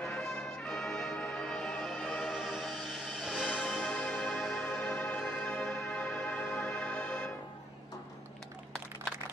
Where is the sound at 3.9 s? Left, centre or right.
Centre.